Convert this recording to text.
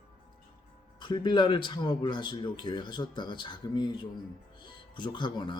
풀빌라를 창업을 하시려고 계획하셨다가 자금이 좀 부족하거나